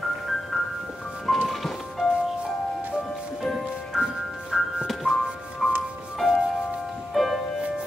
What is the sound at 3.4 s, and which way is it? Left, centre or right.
Music, centre.